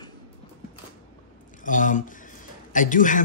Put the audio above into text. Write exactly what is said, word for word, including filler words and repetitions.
Um, I do have.